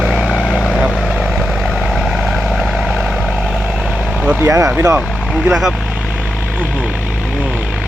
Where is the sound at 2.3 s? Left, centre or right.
Centre.